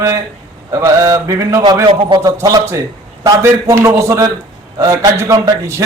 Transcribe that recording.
বিভিন্নভাবে অপপ্রচার চালাচ্ছে, তাদের 15 বছরের কার্যক্রমটা কি?